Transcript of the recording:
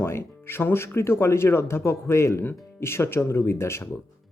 সংস্কৃত কলেজের অধ্যাপক হয়ে এলেন ঈশ্বরচন্দ্র বিদ্যাসাগর।